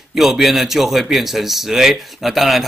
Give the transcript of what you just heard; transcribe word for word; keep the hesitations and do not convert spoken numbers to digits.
右边呢就会变成十 A。那当然它。